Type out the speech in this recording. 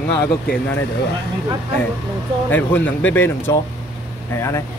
啊，阁煎按呢就好啊。嘿，分两，欲买两组，嘿，按呢。